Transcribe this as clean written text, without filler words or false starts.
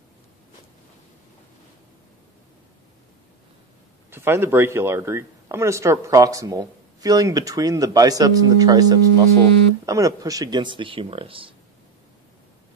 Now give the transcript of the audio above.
To find the brachial artery, I'm going to start proximal, feeling between the biceps and the triceps muscle. I'm going to push against the humerus.